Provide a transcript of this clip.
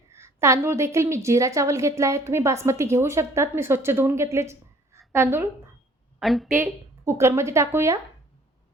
तांदूळ देखील मी जिरा चावल घेतला आहे, तुम्ही बासमती घेऊ शकतात. मी स्वच्छ धुवून घेतले तांदूळ आणि ते कुकरमध्ये टाकूया.